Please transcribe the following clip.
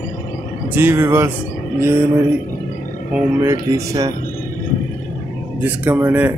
जी viewers, ये मेरी homemade dish है जिसका मैंने।